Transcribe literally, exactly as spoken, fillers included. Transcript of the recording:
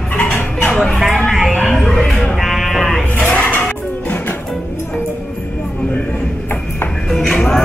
คนได้ไหม ได้